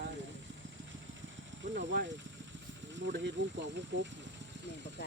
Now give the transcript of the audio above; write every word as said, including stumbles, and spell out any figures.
มันเอาไว้บ่ได้เฮ็ดวงกอกวงกบ แม่ประกา